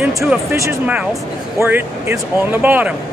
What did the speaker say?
Into a fish's mouth or it is on the bottom.